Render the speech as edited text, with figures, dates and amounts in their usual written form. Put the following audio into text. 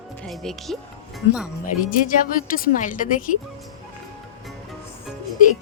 তাই দেখি মামবাড়ি যে যাবো, একটু স্মাইলটা দেখি। দেখি।